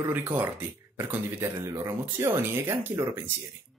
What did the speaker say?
Loro ricordi, per condividere le loro emozioni e anche i loro pensieri.